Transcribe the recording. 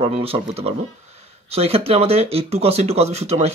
প্রবলেমগুলো সলভ করতে পারবো। সো এক্ষেত্রে আমাদের এই 2 cos into cos B সূত্র আমরা।